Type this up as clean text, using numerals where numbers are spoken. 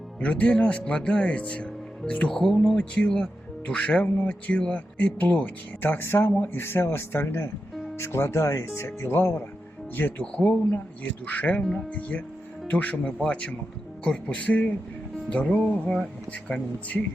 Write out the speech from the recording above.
Людина складається з духовного тіла, душевного тіла і плоті. Так само і все остальне складається, і лавра є духовна, є душевна, і є то, що ми бачимо, корпуси, дорога, і камінці.